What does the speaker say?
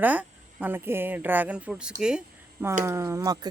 మనకి డ్రాగన్ ఫ్రూట్స్కి మా మొక్క.